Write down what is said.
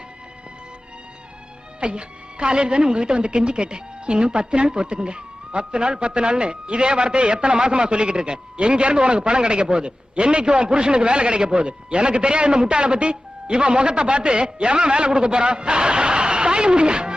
ஐயா, காலையில தானே உங்ககிட்ட வந்து கெஞ்சி கேட்டேன். இன்னும் 10 நாள் பொறுத்துக்குங்க. 10 நாள் 10 நாள்னு இதே வார்த்தையை எத்தனை மாசமா சொல்லிக்கிட்டு இருக்க. எங்க இருந்து உனக்கு பணம் கிடைக்க போகுது? என்னைக்கு உன் புருஷனுக்கு வேலை கிடைக்க போகுது? எனக்கு தெரியாது இந்த முட்டாள பத்தி. இவன் முகத்தை பார்த்து எவன் வேலை கொடுக்க போறான்? வாய முடியா.